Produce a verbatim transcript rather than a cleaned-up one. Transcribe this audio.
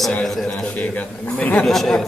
Érted? Még ide se.